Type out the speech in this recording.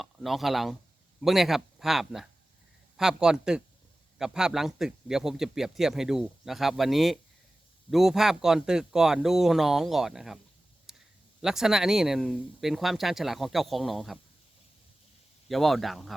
หนองข้างหลังเบื้องในครับภาพนะ ภาพก่อนตึก กับภาพหลังตึก เดี๋ยวผมจะเปรียบเทียบให้ดูนะครับ วันนี้ ดูภาพก่อนตึกก่อนดูหนองก่อนนะครับ ลักษณะนี้เนี่ยเป็นความชาญฉลาดของเจ้าของหนองครับ อย่าว่าดังครับ